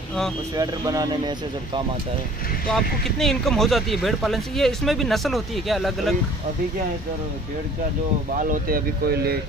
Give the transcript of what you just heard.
वो स्वेटर बनाने में ऐसे सब काम आता है। तो आपको कितनी इनकम हो जाती है भेड़ पालन से? ये इसमें भी नस्ल होती है क्या अलग अलग? अभी क्या है सर, भेड़ का जो बाल होते हैं अभी कोई ले।